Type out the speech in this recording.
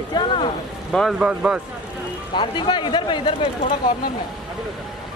बस बस बस। कार्तिक भाई इधर पे थोड़ा कॉर्नर में।